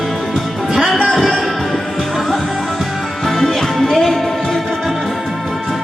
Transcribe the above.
잘한다 언니. 언니 안 돼.